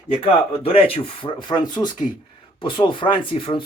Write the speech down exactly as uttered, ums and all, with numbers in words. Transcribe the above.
Яка, до речі, фр- французький посол Франції, французький.